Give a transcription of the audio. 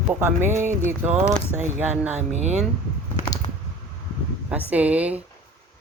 Po kami dito sa higaan namin. Kasi